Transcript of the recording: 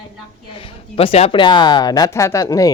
પછી આપણે આ નાથા હતા નહીં.